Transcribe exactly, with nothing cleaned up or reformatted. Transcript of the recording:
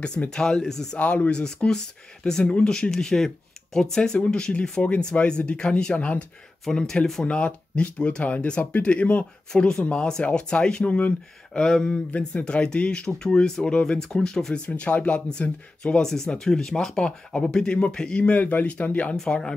Es Metall, ist es Alu, ist es Guss? Das sind unterschiedliche Prozesse, unterschiedliche Vorgehensweise, die kann ich anhand von einem Telefonat nicht beurteilen. Deshalb bitte immer Fotos und Maße, auch Zeichnungen, ähm, wenn es eine drei D-Struktur ist oder wenn es Kunststoff ist, wenn es Schallplatten sind, sowas ist natürlich machbar, aber bitte immer per E-Mail, weil ich dann die Anfragen